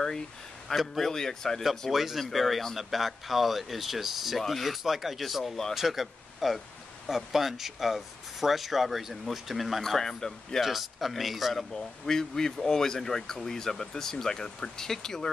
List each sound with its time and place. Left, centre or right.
0.7 s speech: centre
1.9 s speech: centre
5.8 s speech: centre
10.6 s speech: centre
11.7 s speech: centre